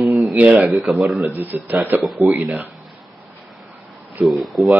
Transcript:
Yana ga kamar najasa ta taɓa ko ina, to kuma.